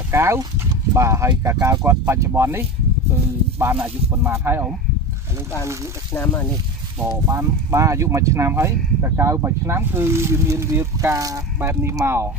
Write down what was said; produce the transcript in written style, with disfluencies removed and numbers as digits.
កាវបាទហើយកាកាវគាត់បច្ចុប្បន្ននេះគឺបានអាយុប៉ុន្មានហើយអ៊ំ? អានេះបានអាយុ1ឆ្នាំហើយនេះ។ បងបានអាយុ1ឆ្នាំហើយកាកាវ1ឆ្នាំគឺវាមានវាផ្កាបែបនេះមក។